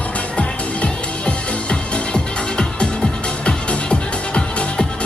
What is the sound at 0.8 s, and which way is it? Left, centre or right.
Music, left.